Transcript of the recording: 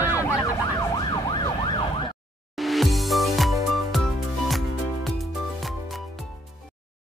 Merek apa, Mas?